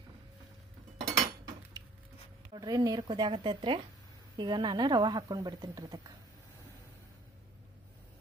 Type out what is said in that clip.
ನೋಡ್ರಿ, ನೀರು ಕುದಿಯಾಕತ್ತೈತ್ರಿ. ಈಗ ನಾನು ರವೆ ಹಾಕ್ಕೊಂಡು ಬಿಡ್ತೀನಿ ರೀ ಅದಕ್ಕೆ.